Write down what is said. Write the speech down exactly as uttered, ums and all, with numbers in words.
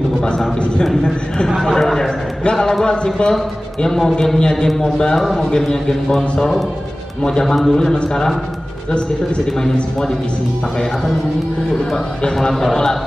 Itu gue pasang P C-nya. Oke oke. Enggak, kalau gua simple, ya mau gamenya game mobile, mau gamenya game konsol, mau zaman dulu zaman sekarang, terus itu bisa dimainin semua di P C pakai apa namanya itu gue lupa, emulator. Emulator.